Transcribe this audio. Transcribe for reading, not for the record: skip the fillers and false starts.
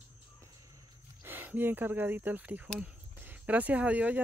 Bien cargadito el frijol. Gracias a Dios ya.